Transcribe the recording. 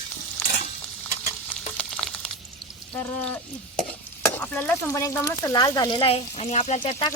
तर आपला लसूण पण एकदम मस्त लाल झालेला आहे आणि आपल्याला त्यात टाक.